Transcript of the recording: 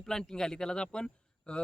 Planting आली, त्यालाच आपण.